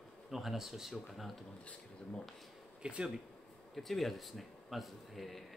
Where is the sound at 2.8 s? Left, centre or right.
Right.